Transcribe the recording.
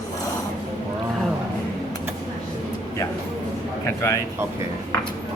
Yeah. Can try it. Okay.